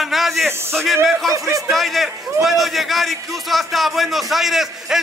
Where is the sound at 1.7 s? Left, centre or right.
Centre.